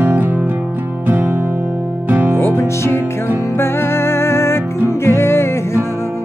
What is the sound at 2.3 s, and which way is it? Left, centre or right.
Music, left.